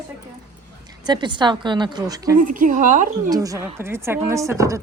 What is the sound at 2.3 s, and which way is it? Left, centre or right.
Speech, right.